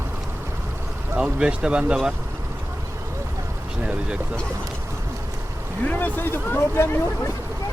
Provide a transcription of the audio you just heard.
Al 5'te bende var. İşine yarayacaksa. Yürümeseydi problem yok.